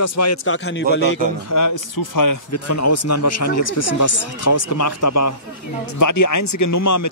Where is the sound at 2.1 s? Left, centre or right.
Left.